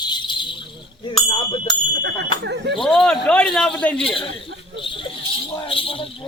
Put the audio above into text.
இது 45. ஓ, ஜோடி 45.